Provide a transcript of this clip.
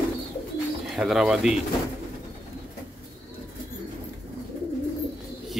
Hyderabadi.